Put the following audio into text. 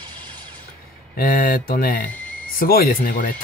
すごいですね、これ。